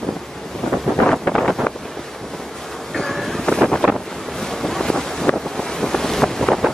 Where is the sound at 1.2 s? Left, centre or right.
Centre.